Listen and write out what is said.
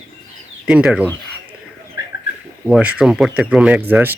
তিনটা room, washroom প্রত্যেক রুমে অ্যাডজাস্ট।